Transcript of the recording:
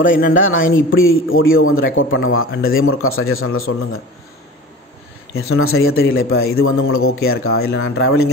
என்னென்னா நான் இனி இப்படி ஆடியோ வந்து ரெக்கார்ட் பண்ணவா அண்ட் இதே முறுக்கா சஜஷனில் சொல்லுங்கள். ஏன் சொன்னால் சரியாக தெரியல. இப்போ இது வந்து உங்களுக்கு ஓகேயா இருக்கா, இல்லை நான் ட்ராவலிங்.